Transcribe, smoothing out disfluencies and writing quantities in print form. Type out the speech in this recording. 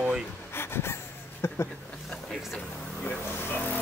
ย Excel.